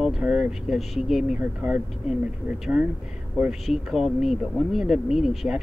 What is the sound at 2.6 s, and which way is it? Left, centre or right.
Speech, centre.